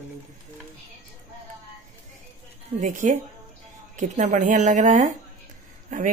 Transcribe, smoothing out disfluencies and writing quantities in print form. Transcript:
देखिए कितना बढ़िया लग रहा है। अब।